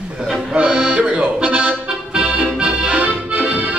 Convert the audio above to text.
Yeah. All right, here we go.